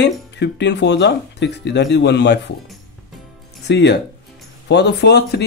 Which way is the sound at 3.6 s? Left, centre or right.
Left.